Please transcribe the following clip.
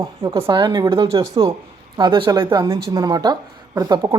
ఈ యొక్క సాయాన్ని విడుదల చేస్తూ ఆదేశాలు అయితే అందించిందనమాట. మరి తప్పకుండా.